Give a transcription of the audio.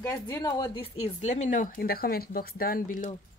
Guys, do you know what this is? Let me know in the comment box down below.